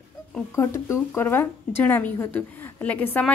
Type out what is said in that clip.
ઘટતું કરવા જણાવ્યું હતું. એટલે કે.